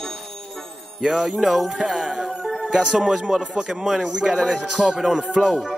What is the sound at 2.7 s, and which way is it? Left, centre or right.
Music, centre.